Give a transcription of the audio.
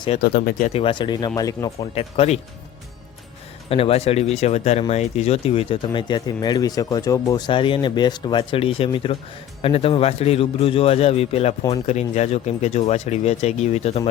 છે, તો તમે ત્યાંથી વાછરડીના માલિકનો કોન્ટેક્ટ કરી અને વાછરડી વિશે વધારે માહિતી જોતી હોય તો તમે ત્યાંથી મેળવી શકો છો. બહુ સારી અને બેસ્ટ વાછરડી છે મિત્રો. અને તમે વાછરડી રૂબરૂ જોવા જાવ એ પહેલાં ફોન કરીને જાજો, કેમ કે જો વાછરડી વેચાઈ ગઈ હોય તો તમારે.